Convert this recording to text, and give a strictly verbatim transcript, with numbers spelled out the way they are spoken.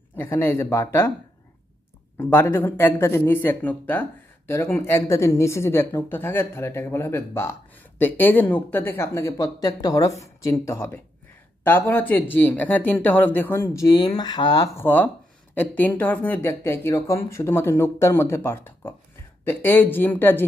এখানে এই যে বাটা, বাটা দেখুন এক দাঁতের নিচে এক নোক্তা, তো এরকম এক দাঁতের নিচে যদি এক নোক্তা থাকে তাহলে এটাকে বলা হবে বা। তো এই যে নোক্তা দেখে আপনাকে প্রত্যেকটা হরফ চিনতে হবে। তারপর হচ্ছে জিম, এখানে তিনটা হরফ দেখুন, জিম, হা, খ, এই তিনটা হরফ কিন্তু দেখতে একই রকম, শুধুমাত্র নোক্তার মধ্যে পার্থক্য। তো এই জিমটা।